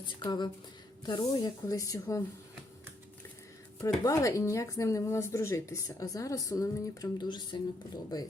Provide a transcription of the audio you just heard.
Цікаве таро, я колись його придбала і ніяк з ним не могла здружитися. А зараз воно мені прям дуже сильно подобається.